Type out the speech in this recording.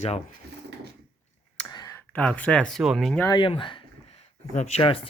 Взяв. Так, все, міняємо. Запчасті.